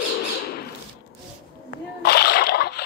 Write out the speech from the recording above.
(no speech)